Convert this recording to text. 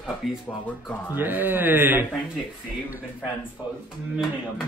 Puppies while we're gone. Yay! This is my friend Dixie. We've been friends for many.